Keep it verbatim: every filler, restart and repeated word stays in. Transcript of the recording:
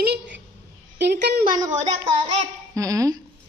Ini ini kan ban roda karet. Mm-mm.